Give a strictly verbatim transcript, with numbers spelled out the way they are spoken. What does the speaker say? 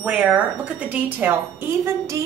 Where, look at the detail, even